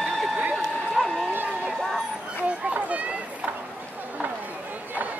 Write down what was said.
じゃあみんなでしょ。そういうことです。